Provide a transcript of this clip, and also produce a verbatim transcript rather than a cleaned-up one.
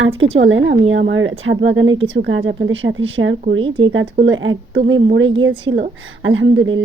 আজকে চলেন আমি আমার ছাদ বাগানের কিছু গাছ আপনাদের সাথে শেয়ার করি, যে গাছগুলো একদমই মরে গিয়েছিল, আলহামদুলিল্লাহ।